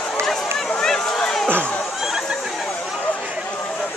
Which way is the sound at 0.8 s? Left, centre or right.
Centre.